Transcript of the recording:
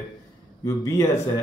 You be as a